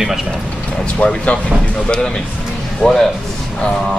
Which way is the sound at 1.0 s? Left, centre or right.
Left.